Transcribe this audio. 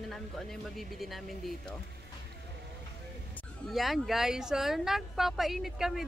Namin kung ano yung mabibili namin dito. Yan guys, so nagpapainit kami.